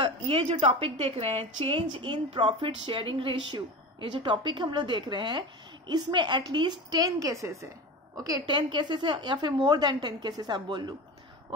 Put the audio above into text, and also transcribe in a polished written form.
ये जो टॉपिक देख रहे हैं change in profit sharing ratio, ये जो टॉपिक हम लोग देख रहे हैं इसमें at least 10 cases है। ओके, 10 केसेस है या फिर more than 10 cases आप बोल लो।